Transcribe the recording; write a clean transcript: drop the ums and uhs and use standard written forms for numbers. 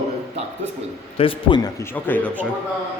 Tak, to jest płyn. To jest płyn jakiś, okej, dobrze. Pomaga.